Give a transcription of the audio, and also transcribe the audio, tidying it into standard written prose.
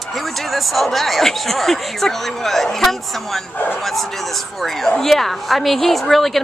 He would do this all day, I'm sure. He really would. He needs someone who wants to do this for him. Yeah, I mean, he's really going to